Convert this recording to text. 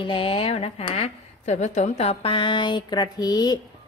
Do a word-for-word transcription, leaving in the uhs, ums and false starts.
แล้วนะคะ ส่วนผสมต่อไปกะทิ